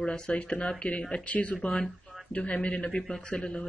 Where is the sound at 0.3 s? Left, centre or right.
Left.